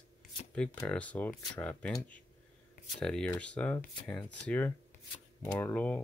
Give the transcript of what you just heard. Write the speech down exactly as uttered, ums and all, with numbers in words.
Big Parasol, Trapinch, Teddiursa, Pansear, Morlo.